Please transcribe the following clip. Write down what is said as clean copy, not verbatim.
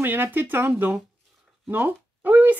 Mais il y en a peut-être un dedans. Non? Ah oui,